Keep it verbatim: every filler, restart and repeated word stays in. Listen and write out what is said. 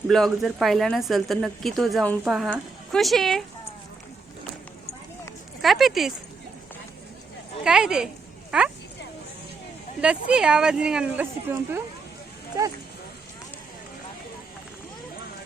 Blog जर पाहिला नसेल तर नक्की तो जाऊन पहा. खुशी, काय पितीस? काय ते? हा, लस्सी. आवाज निघाला लस्सी पिऊन पिऊन. चल.